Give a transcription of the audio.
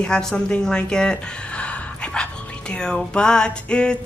Have something like it. I probably do, but it